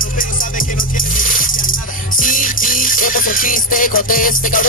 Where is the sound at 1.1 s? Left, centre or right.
Left.